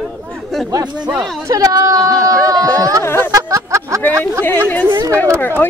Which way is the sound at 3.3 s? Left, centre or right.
Right.